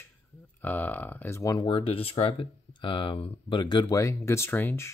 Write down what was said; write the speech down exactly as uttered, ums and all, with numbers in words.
uh, is one word to describe it, um, but a good way, good strange.